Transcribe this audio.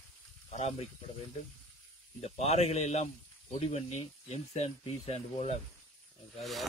பராமரிக்கப்பட வேண்டும். இந்த பாறைகளை எல்லாம் பொடி பண்ணி M sand, B sand போல.